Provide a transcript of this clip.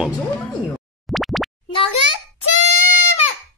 冗談よ。のぐチューム。